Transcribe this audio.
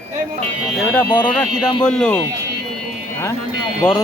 এটা বড়টা কি দাম বললো? হ্যাঁ, বড়।